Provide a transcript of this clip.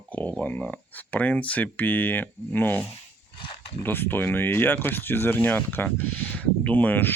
Кована. В принципі, ну, достойної якості зернятка. Думаю,